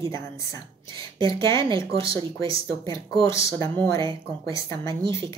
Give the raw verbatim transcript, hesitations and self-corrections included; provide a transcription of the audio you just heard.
Di danza, perché nel corso di questo percorso d'amore con questa magnifica